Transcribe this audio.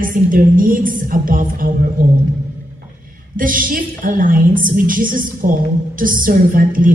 Their needs above our own. The shift aligns with Jesus' call to servant leadership.